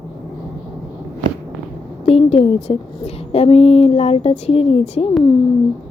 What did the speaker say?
তিনটে হয়েছে। আমি লালটা ছিঁড়ে নিয়েছি।